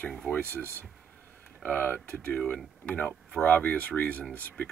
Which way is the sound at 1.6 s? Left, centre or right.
Left.